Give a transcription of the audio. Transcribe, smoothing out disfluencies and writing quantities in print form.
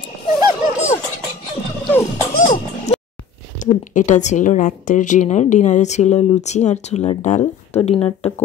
তো এটা ছিল রাত্রের ডিনার। ডিনারে ছিল লুচি আর ছোলার ডাল। তো ডিনারটা।